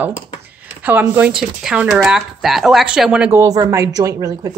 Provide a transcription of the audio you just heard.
How I'm going to counteract that. Oh, actually, I want to go over my joint really quickly.